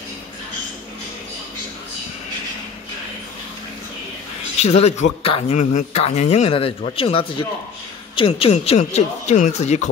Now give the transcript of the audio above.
其实他的脚干净的很，干净净的，他的脚，净他自己，净自己抠。